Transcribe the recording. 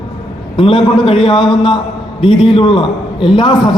നിങ്ങളെക്കൊണ്ട് കഴിയാവുന്ന രീതിയിലുള്ള എല്ലാ.